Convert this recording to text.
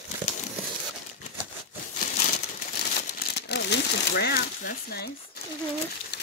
Oh, at least it's wrapped. That's nice. Mm-hmm.